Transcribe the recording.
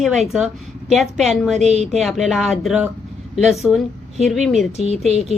ठेवायचं. त्याच पॅनमध्ये इथे आपल्याला अद्रक, लसूण, हिरवी मिरची इथे एक.